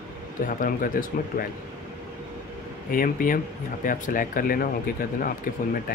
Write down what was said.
तो यहाँ पर हम करते हैं इसमें 12 AM PM, यहाँ पे आप सेलेक्ट कर लेना, ओके कर देना, आपके फ़ोन में टाइम।